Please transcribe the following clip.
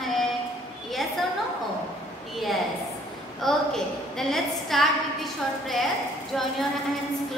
है? Yes or no? Yes. Okay, then let's start with the short prayer. Join your hands.